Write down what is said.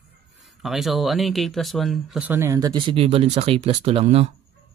Okay, so ano yung k plus 1 plus 1 na yan? That is equivalent sa k plus 2 lang, no?